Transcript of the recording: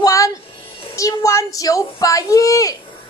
19000。